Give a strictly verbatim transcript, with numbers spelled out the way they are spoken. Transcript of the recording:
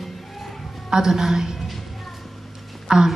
Adonai. Amen.